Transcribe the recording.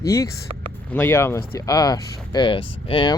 X, в наявності HSM.